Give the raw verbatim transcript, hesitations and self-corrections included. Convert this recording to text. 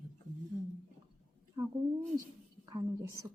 음. 하고 이제 간혹 개수.